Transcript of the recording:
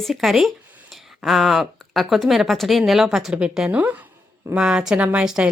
Curry, కొత్తిమీర పచ్చడి, నిలవ పచ్చడి పెట్టాను మా చిన్నమ్మాయి స్టైల్.